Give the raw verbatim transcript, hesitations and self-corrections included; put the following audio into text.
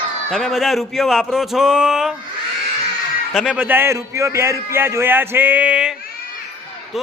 તમે બધા રૂપિયો વાપરો છો? તમે બધાએ રૂપિયો, બે રૂપિયા જોયા છે?